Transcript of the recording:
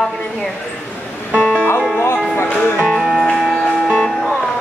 Walking in here. I would walk if I could.